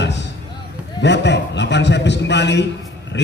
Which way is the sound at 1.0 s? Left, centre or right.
Left.